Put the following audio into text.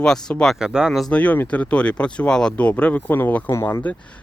У вас собака, да, на знайомій території працювала добре, виконувала команди.